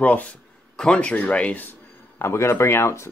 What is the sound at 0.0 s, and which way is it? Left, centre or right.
Speech, left.